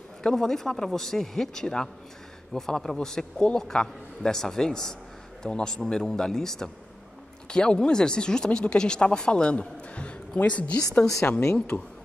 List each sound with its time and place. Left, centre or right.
0.2 s a man's voice: centre; by 10.8 s left
11.2 s a woman's voice: left